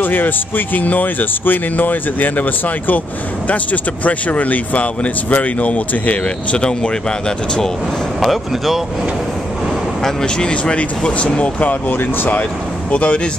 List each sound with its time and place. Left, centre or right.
0.0 s speech: left; by 7.7 s centre
8.2 s speech: centre
10.0 s speech: centre
11.9 s speech: left
12.9 s speech: left